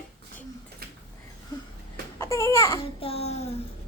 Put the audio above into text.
Patingin nga. Ito.